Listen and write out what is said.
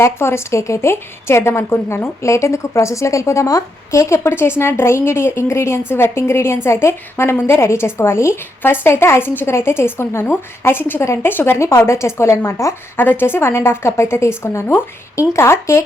Black forest cake అయితే చేద్దాం అనుకుంటున్నాను. లేట్ ఎందుకు, ప్రాసెస్లోకి వెళ్ళిపోదామా? కేక్ ఎప్పుడు చేసినా dry ingredients, wet ingredients అయితే మనం ముందే రెడీ చేసుకోవాలి. ఫస్ట్ అయితే ఐసింగ్ షుగర్ అయితే చేసుకుంటున్నాను. ఐసింగ్ షుగర్ అంటే షుగర్ని పౌడర్ చేసుకోవాలన్నమాట. అది వచ్చేసి 1.5 కప్ అయితే తీసుకున్నాను. ఇంకా కేక్